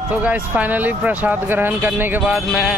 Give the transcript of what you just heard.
तो guys finally प्रसाद ग्रहण करने के बाद मैं